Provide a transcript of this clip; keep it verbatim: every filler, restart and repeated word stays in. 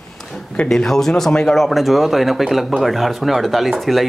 કે ડેલહાઉસીનો સમયગાળો આપણે જોયો તો એને કંઈક લગભગ અઢારસો ને અડતાલીસથી લઈ.